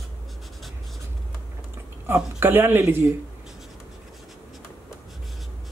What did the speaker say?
आप कल्याण ले लीजिए।